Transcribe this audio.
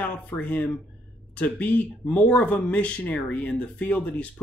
Out for him to be more of a missionary in the field that he's put.